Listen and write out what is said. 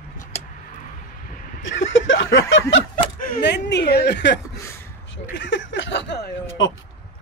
Ne nije. Top.